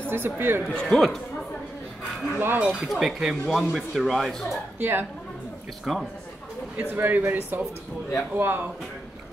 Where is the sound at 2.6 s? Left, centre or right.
Centre.